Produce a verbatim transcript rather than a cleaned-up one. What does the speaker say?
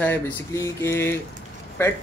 है बेसिकली कि पेट।